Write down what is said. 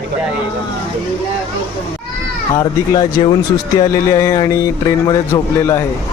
हार्दिकला जेवून सुस्ती आलेली आहे आणि ट्रेनमध्ये झोपलेला आहे.